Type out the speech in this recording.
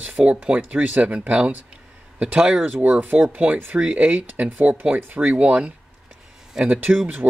4.37 pounds. The tires were 4.38 and 4.31, and the tubes were